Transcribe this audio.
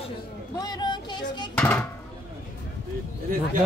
Buyurun keşkek.